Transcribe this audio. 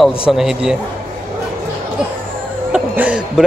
Aldı sana hediye.